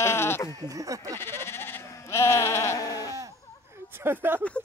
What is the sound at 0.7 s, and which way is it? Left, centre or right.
Speech, right.